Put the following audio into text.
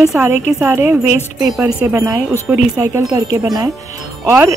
सारे के सारे वेस्ट पेपर से बनाए, उसको रिसाइकल करके बनाए और।